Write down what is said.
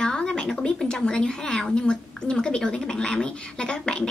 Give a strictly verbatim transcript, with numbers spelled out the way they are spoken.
Đó, các bạn đâu có biết bên trong người ta như thế nào, nhưng mà nhưng mà cái việc đầu tiên các bạn làm ấy là các bạn.